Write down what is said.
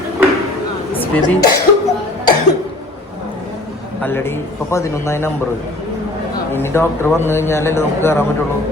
Baby അല്ലടി, ഇപ്പൊ 11ആയി number. ഇനി ഡോക്ടർ വന്നു കഴിഞ്ഞാലല്ലേ നമുക്ക് കയറാൻ പറ്റുള്ളൂ.